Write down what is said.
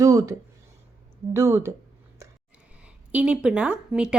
தூத் தூத். இனிப்புனா.